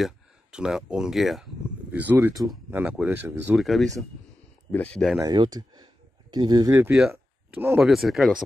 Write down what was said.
Tunaongea vizuri tu na nakuelewesha vizuri kabisa bila shida aina yoyote, lakini vile vile pia tunaomba pia serikali.